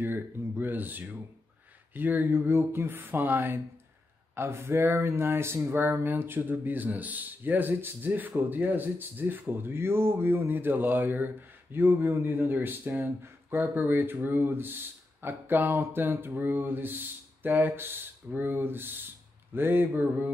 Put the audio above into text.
Here in Brazil. Here you will can find a very nice environment to do business. Yes, it's difficult. Yes, it's difficult. You will need a lawyer. You will need to understand corporate rules, accountant rules, tax rules, labor rules.